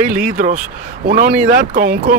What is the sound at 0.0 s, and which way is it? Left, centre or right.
Speech, right.